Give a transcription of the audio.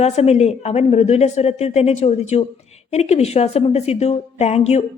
വിശ്വാസമില്ലേ? അവൻ മൃദുല സ്വരത്തിൽ തന്നെ ചോദിച്ചു. എനിക്ക് വിശ്വാസമുണ്ട് സിദ്ധു, thank you.